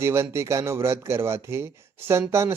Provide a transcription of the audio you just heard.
જીવંતિકાનું વ્રત કરવાથી સંતાન.